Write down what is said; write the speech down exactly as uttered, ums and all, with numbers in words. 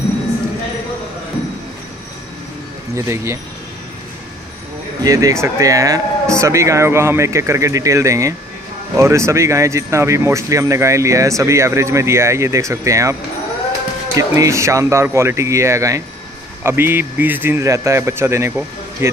ये देखिए, ये देख सकते हैं सभी गायों का हम एक एक करके डिटेल देंगे। और सभी गायें जितना अभी मोस्टली हमने गायें लिया है सभी एवरेज में दिया है। ये देख सकते हैं आप कितनी शानदार क्वालिटी की है गायें। अभी बीस दिन रहता है बच्चा देने को। ये।